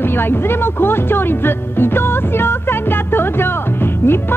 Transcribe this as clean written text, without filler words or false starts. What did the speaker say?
組はいずれも高視聴率、伊東四朗さんが登場。日本。